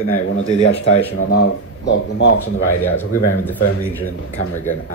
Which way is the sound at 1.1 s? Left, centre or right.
Left.